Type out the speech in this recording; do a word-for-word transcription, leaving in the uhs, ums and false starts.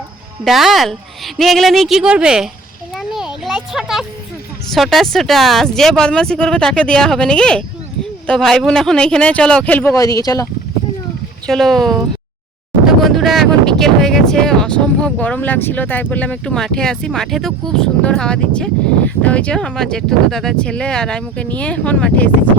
ডাল নিয়ে এগুলো নিয়ে কি করবে? ছোটা ছোটা যে বদমাশি করবে তাকে দেওয়া হবে নাকি? তো ভাই বোন এখন এইখানে, চলো খেলবো ওইদিকে, চলো চলো। তো বন্ধুরা এখন বিকেল হয়ে গেছে, অসম্ভব গরম লাগছিল, তাই বললাম একটু মাঠে আসি। মাঠে তো খুব সুন্দর হাওয়া দিচ্ছে। তো ওই যে আমার জেঠুতো দাদার ছেলে আর আইমুকে নিয়ে এখন মাঠে এসেছি।